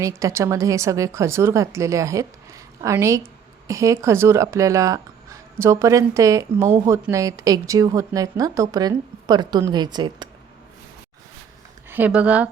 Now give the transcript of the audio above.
आणि त्याच्यामध्ये हे सगळे खजूर घातलेले आहेत आणि हे खजूर आपल्याला जोपर्यंत ते मऊ होत नाहीत, एकजीव होत नाहीत ना, तोपर्यंत परतून घ्यायचे आहेत. हे बघा.